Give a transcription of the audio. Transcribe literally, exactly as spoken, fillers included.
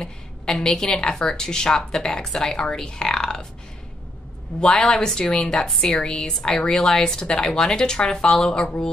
And making an effort to shop the bags that I already have. While I was doing that series, I realized that I wanted to try to follow a rule.